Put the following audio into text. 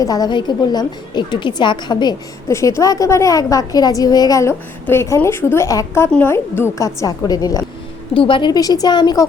দাদাভাইকে বললাম একটু কি চা খাবে? তো সে তো একেবারে এক বাক্যে রাজি হয়ে গেল। তো এখানে শুধু এক কাপ নয়, 2 কাপ চা করে নিলাম। দুবারের বেশি চা আমি কখনো।